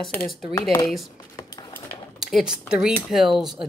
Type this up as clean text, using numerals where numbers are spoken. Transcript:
I said it's 3 days. It's 3 pills a